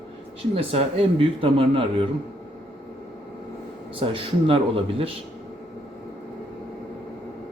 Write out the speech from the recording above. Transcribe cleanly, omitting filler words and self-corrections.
Şimdi mesela en büyük damarını arıyorum. Mesela şunlar olabilir.